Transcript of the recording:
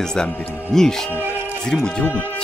Za mbere nyinshi ziri mu gihugu.